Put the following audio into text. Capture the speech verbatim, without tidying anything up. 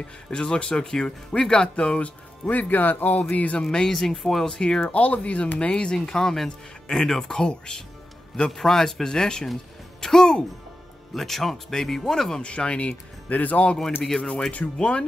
It just looks so cute. We've got those. We've got all these amazing foils here, all of these amazing comments, and of course, the prized possessions. Two Lechonks, baby. One of them shiny, that is all going to be given away to one.